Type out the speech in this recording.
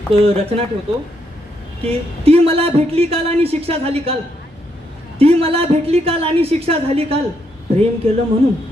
रचना ठेवतो की ती मला भेटली काल आणि शिक्षा झाली काल, ती मला भेटली काल आणि शिक्षा झाली काल, प्रेम केलं म्हणून.